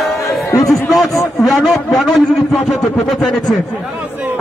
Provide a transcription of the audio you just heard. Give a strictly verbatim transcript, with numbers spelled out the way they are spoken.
It is not, we are not, we are not using the platform to promote anything.